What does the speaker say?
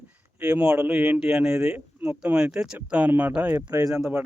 ఏ model ఏంటి అనేది మొత్తం అయితే చెప్తాం అనమాట. ఏ ప్రైస్ ఎంత పడుతుంది.